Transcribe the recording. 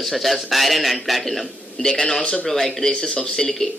Such as iron and platinum. They can also provide traces of silicate.